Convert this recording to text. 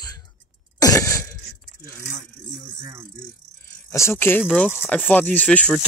Yeah, I'm not getting no ground, dude. That's okay, bro. I fought these fish for